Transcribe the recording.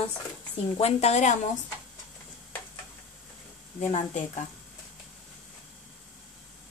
50 gramos de manteca.